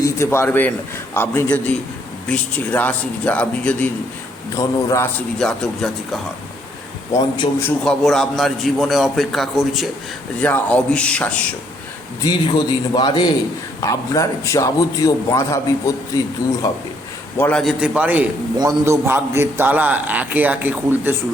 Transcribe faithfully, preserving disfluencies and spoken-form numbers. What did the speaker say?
দিতে পারবেন আপনি যদি বৃশ্চিক রাশির, আপনি যদি ধনু রাশির জাতক জাতিকা হন। পঞ্চম সুখবর আপনার জীবনে অপেক্ষা করছে, যা অবিশ্বাস্য। দীর্ঘদিন বাদে আপনার যাবতীয় বাধা বিপত্তি দূর হবে। বলা যেতে পারে বন্ধ ভাগ্যের তালা একে একে খুলতে শুরু।